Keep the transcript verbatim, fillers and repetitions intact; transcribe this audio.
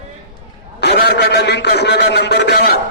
आधार कार्डला लिंक असलेला नंबर द्यावा.